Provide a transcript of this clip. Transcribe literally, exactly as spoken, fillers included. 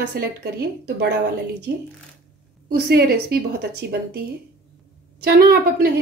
Select करिए तो बड़ा वाला लीजिए, उससे रेसिपी बहुत अच्छी बनती है। चना आप अपने।